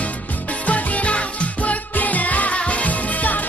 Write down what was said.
It's working out, working out. Stop.